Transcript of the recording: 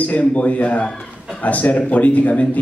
Voy a ser políticamente.